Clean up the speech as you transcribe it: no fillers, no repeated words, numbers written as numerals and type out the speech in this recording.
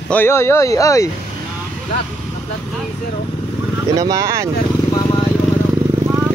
Oy, oy, oy, oy. Flat si sir, oh. Tinamaan. Sir, tumama yung ano.